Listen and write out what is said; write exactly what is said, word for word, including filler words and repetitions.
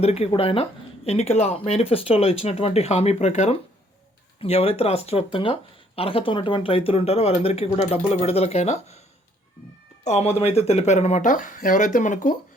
అందరికీ కూడా ఆయన ఎన్నికల మేనిఫెస్టోలో ఇచ్చినటువంటి హామీ ప్రకారం ఎవరైతే రాష్ట్ర వ్యాప్తంగా అర్హత ఉన్నటువంటి రైతులు ఉంటారో వారందరికీ కూడా డబ్బుల విడుదలకైనా ఆమోదం అయితే తెలిపారనమాట. ఎవరైతే మనకు.